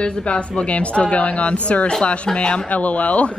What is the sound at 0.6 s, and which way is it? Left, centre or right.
Speech, left.